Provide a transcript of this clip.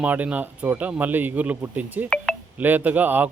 మాడిన చోట మళ్ళీ ఇగుర్లు పుట్టించి లేతగా ఆకు.